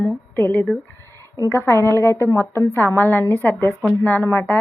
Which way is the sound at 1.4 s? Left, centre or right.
Left.